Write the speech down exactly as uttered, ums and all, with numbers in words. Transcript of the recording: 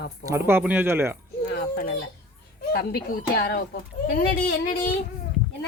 அடுப்பு ஆஃப் பண்ணியாச்சா இல்லையா? ஆஃப் பண்ணல. தம்பிக்கு ஊற்றி ஆற வைப்போம். என்னடி என்னடி? என்ன?